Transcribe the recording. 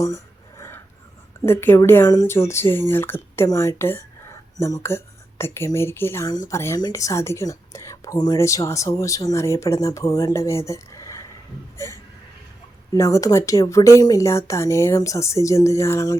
ഇതൊക്കെ എവിടെയാണെന്ന് ചോദിച്ചു കഴിഞ്ഞാൽ കൃത്യമായിട്ട് നമുക്ക് തെക്കേ അമേരിക്കയിലാണെന്ന് പറയാൻ വേണ്ടി സാധിക്കണം. ഭൂമിയുടെ ശ്വാസകോശം എന്നറിയപ്പെടുന്ന ഭൂഖണ്ഡമേത്? ലോകത്ത് മറ്റെവിടെയും ഇല്ലാത്ത അനേകം സസ്യജന്തുജാലങ്ങൾ.